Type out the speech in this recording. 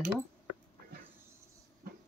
दियो।